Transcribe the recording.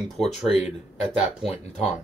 Portrayed at that point in time.